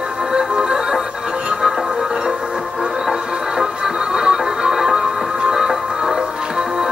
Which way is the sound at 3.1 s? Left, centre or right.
Centre.